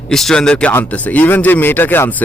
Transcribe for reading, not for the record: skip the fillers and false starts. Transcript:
স্টুডেন্টদেরকে আনতেছে। ইভেন যে মেয়েটাকে আনছে।